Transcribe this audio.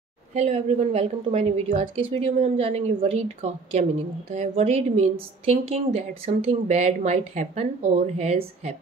Hello everyone, welcome to my new video. आज के इस वीडियो में हम जानेंगे वरीड का क्या मीनिंग होता है। Worried means thinking that something bad might happen और हैज़।